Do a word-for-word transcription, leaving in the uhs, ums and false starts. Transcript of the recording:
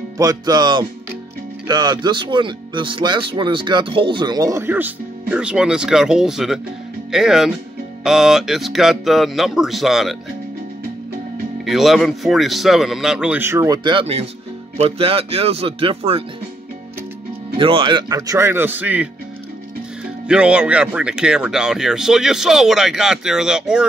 But uh, uh, this one, this last one has got holes in it. Well, here's, here's one that's got holes in it, and uh, it's got the numbers on it. eleven forty-seven. I'm not really sure what that means, but that is a different, you know, I, I'm trying to see, you know what, we gotta bring the camera down here. So you saw what I got there, the orange.